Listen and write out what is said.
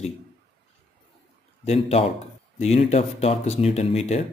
Then torque. The unit of torque is Newton meter.